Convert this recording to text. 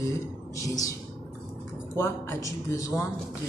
De Jésus? Pourquoi as-tu besoin de